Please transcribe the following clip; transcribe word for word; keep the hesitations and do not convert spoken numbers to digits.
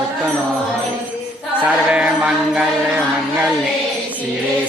तनो हरि। सर्वे मंगले मंगले शिवे।